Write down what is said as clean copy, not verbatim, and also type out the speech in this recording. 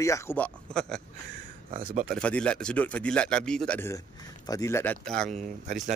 Quba. Sebab tak ada fadilat, sudut fadilat Nabi tu tak ada. Fadilat datang hadis.